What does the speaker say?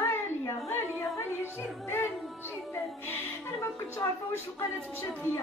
غالية غالية غالية جدا جدا. أنا ما كنتش عارفه واش القناة مشات ليا.